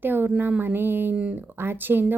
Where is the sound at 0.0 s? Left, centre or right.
Right.